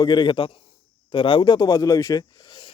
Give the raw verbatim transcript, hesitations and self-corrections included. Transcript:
वगैरे घेतात. तर राहू द्या तो बाजूला विषय.